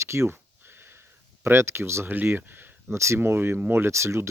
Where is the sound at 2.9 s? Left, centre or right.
Right.